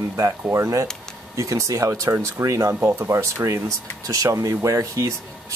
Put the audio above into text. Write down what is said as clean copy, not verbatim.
That coordinate. You can see how it turns green on both of our screens to show me where he